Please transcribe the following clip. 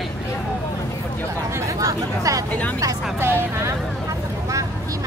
แต่เจนะถ้าสมมติว่าพี่